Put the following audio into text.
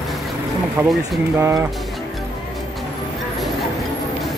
한번 가보겠습니다.